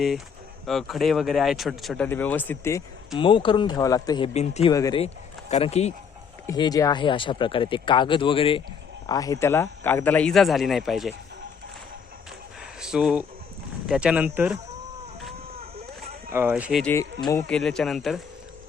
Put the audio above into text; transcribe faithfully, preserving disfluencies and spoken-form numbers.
अ, खडे वगैरे आहेत छोटे छोटे, ते व्यवस्थित ते मऊ करून घ्यावं लागतं हे भिंती वगैरे, कारण की हे जे आहे अशा प्रकारे ते कागद वगैरे आहे, त्याला कागदाला इजा झाली नाही पाहिजे. सो त्याच्यानंतर अ, हे जे मऊ केल्याच्या नंतर.